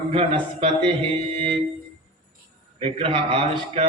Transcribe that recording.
బ్రహ్మణస్పతిః. విగ్రహ ఆవిష్కరణ.